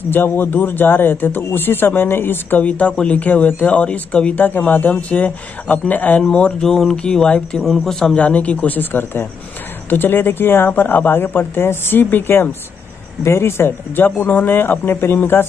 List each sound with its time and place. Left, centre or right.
0.1 s speech: left
2.6 s speech: left
6.2 s speech: centre; by 15.4 s left